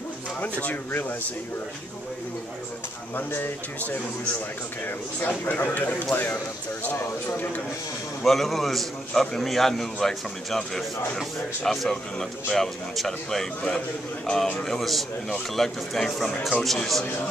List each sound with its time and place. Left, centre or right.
0.4 s speech: left
3.2 s speech: left
4.8 s speech: left
8.2 s a man's voice: centre
13.6 s speech: centre
14.6 s a man's voice: centre